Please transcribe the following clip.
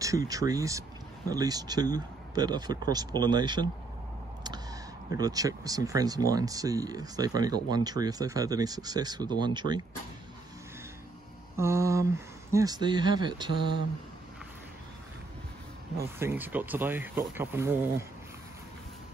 Two trees, at least two, better for cross-pollination. I've got to check with some friends of mine, see if they've only got one tree, if they've had any success with the one tree. Yes, there you have it. Other things I've got today, got a couple more.